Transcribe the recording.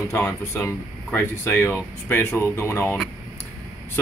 Sometime for some crazy sale special going on.